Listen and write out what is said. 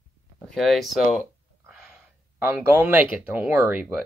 Okay, so I'm gonna make it, don't worry, but.